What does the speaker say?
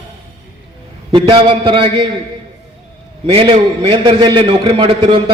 ವಿದ್ಯಾವಂತರಾಗಿ ಮೇಲ್ದರ್ಜೆಯಲ್ಲಿ ನೌಕರಿ ಮಾಡುತ್ತಿರುವಂಥ.